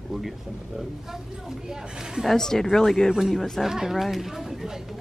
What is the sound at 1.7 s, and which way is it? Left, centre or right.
Speech, centre.